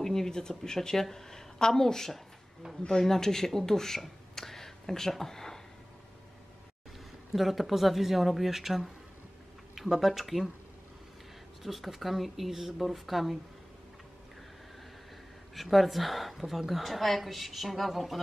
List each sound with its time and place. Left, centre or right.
0.0 s speech: centre
7.3 s a woman's voice: centre
11.6 s a woman's voice: centre
15.5 s a woman's voice: centre